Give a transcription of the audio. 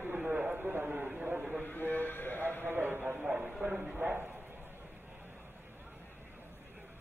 De rentrer dans le giron des STS à travers le changement avec Salut du camp.